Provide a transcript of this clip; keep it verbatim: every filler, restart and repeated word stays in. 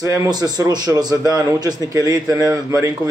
Sve mu se srušilo za dan, učesnik Elite Nenad Marinković.